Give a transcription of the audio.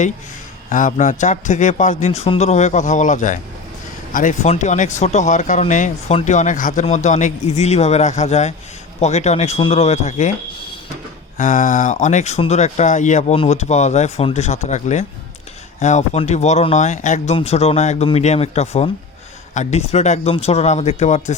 আপনার 4 থেকে 5 দিন সুন্দরভাবে কথা বলা যায়। আর এই ফোনটি অনেক ছোট হওয়ার কারণে ফোনটি অনেক হাতের মধ্যে অনেক ইজিলিভাবে রাখা যায়, পকেটে অনেক সুন্দরভাবে থাকে। অনেক সুন্দর একটা অনুভূতি পাওয়া যায় ফোনটি সাথে রাখলে। ফোনটি বড় নয়, একদম ছোটো নয়, একদম মিডিয়াম একটা ফোন। আর ডিসপ্লেটা একদম ছোটো না, আমরা দেখতে পাচ্ছি।